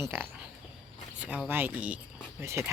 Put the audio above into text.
กะสิเอาไว้อีกไว้ใส่